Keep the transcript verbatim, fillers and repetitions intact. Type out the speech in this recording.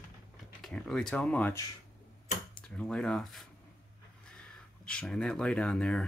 Can't really tell much. Turn the light off. Let's shine that light on there.